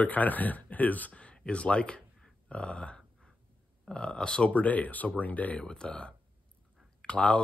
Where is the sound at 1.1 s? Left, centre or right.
Left.